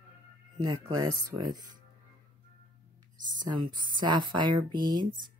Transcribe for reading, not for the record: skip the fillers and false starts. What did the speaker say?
Necklace with some sapphire beads.